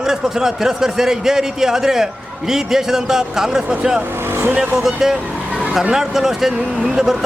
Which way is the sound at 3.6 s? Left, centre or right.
Right.